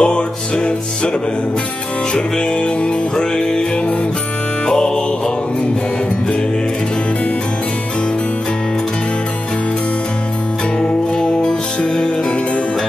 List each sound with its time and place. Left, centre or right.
0.0 s music: left
2.1 s music: left
4.6 s music: left
11.1 s music: left